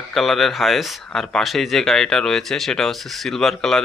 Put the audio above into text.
কালারের হায়েস। আর পাশেই যে গাড়িটা রয়েছে সেটা হচ্ছে সিলভার কালার।